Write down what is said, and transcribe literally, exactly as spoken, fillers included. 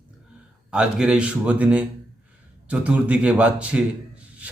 আজকের এই শুভ দিনে চতুর্দিকে বাজছে।